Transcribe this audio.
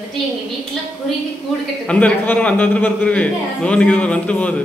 எங்க வீட்டுல குருவி கூடு கட்டு. அந்த இருக்கு பாருங்க, அந்த வந்துட்டு பாரு குருவி. நிக்குது பாரு, வந்துட்டு போகுது.